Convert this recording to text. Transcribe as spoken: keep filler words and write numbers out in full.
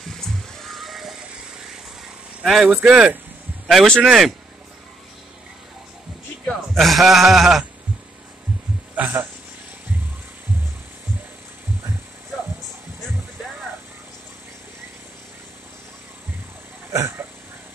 Hey, what's good? Hey, what's your name? Nico. Uh-huh.